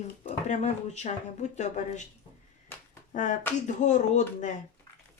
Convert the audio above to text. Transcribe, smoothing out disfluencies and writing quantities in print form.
Пряме влучання, будьте обережні. Підгородне.